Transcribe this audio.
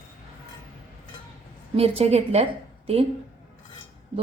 मिरच्या घेतल्यात 3.